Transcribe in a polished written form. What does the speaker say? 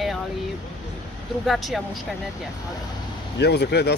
Ali drugačija muška energija je falila. I evo za kraj da.